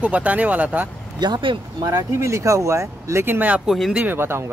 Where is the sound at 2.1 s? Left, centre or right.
Right.